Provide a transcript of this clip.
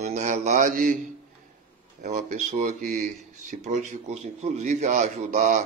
Na realidade, é uma pessoa que se prontificou, inclusive, a ajudar.